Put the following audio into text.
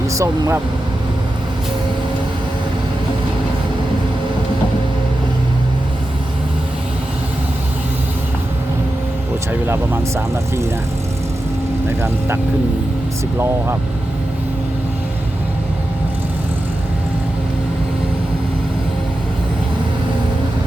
ส้มครับ โอ้ใช้เวลาประมาณ 3 นาทีนะ ในการตักขึ้น 10 ล้อครับ